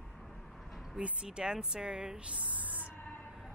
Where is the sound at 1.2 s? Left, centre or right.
Centre.